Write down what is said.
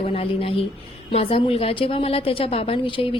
आली नाही. माझा मुलगा जेव्हा मला त्याच्या बाबांविषयी.